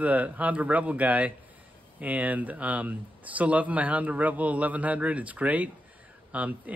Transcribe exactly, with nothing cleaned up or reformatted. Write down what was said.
The Honda Rebel guy, and um, still loving my Honda Rebel eleven hundred. It's great. Um,